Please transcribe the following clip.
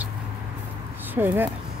Şöyle.